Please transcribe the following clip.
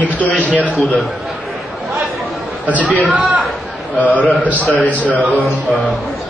Никто из ниоткуда. А теперь рад представить вам.